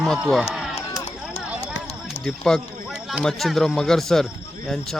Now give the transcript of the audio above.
महत्व दीपक मच्छिंद्र मगर सर यांच्या.